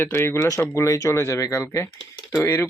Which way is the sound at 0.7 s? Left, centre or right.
Left.